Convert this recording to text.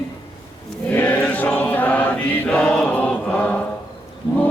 Wieżo Dawidowa.